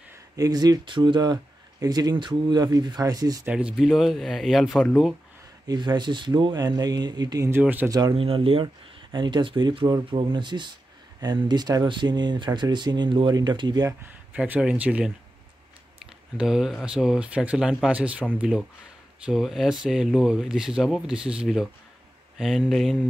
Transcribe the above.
Exiting through the epiphysis, that is below, L for low, epiphysis low, and it injures the germinal layer, and it has very poor prognosis. And this type of seen in fracture is seen in lower end of tibia fracture in children. So fracture line passes from below. So S A low, this is above, this is below. And in